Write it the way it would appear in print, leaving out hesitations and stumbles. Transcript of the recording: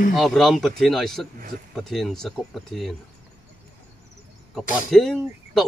Abraham Pathen, Isaac Pathen, Jacob Pathen. Ka Pa thengtah